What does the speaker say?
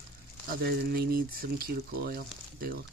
Other than they need some cuticle oil. They look